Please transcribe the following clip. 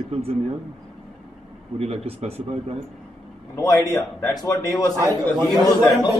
Vehicles in here? Would you like to specify that? No idea. That's what Dave was saying, because he knows that, no?